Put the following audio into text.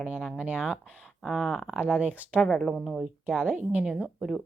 ഞാൻ അങ്ങനെ അല്ലാതെ എക്സ്ട്രാ വെള്ളമൊന്നും ഒഴിക്കാതെ ഇങ്ങനെയൊന്ന് ഒരു.